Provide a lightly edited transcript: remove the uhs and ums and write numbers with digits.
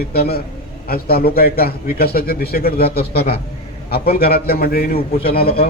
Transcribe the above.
निमित्तानं आज तालुका एका विकासाच्या दिशेकडे जात असताना आपण घरातल्या मंडळींनी उपोषणाला.